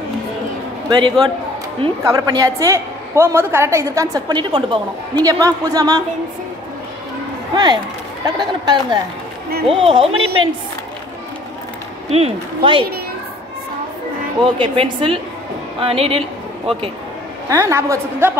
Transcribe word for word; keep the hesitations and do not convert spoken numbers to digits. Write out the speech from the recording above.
Very good. ம், cover பண்ணியாச்சு. போகும்போது கரெக்டாக இது இருக்கான்னு செக் பண்ணிவிட்டு கொண்டு போகணும். நீங்கள் எப்பா பூஜாமா? ஆ, டக்கு டக்குன்னு பாருங்க. ஓ, how many Benz? ம், five. Okay, pencil, needle, okay. ஆ, ஞாபகம் வச்சுக்கோங்க.